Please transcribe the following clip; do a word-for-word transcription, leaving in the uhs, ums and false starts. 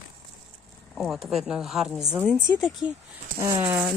От, видно, гарні зеленці такі. Е,